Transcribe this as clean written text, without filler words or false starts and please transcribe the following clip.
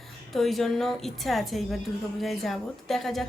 তো ওই জন্য ইচ্ছা আছে এইবার দুর্গাপূজায় যাব। তো দেখা যাক।